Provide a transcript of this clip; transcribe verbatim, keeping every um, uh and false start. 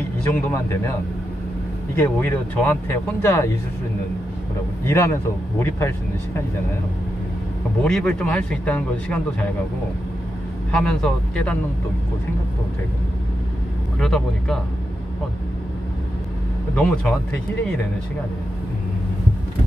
이 정도만 되면 이게 오히려 저한테 혼자 있을 수 있는, 뭐라고, 일하면서 몰입할 수 있는 시간이잖아요. 몰입을 좀 할 수 있다는 건 시간도 잘 가고 하면서 깨닫는 것도 있고 생각도 되고 그러다 보니까 어, 너무 저한테 힐링이 되는 시간이에요. 음.